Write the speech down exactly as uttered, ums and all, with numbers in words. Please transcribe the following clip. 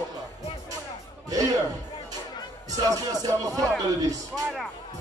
Yeah, here. So as me I say, I'm a family this.